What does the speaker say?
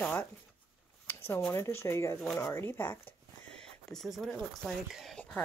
So I wanted to show you guys one already packed. This is what it looks like.